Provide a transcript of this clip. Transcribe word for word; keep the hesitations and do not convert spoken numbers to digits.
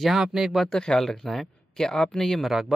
यहाँ आपने एक बात का ख्याल रखना है कि आपने ये मराकबा।